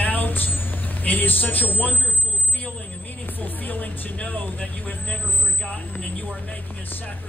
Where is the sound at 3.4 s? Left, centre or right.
Left.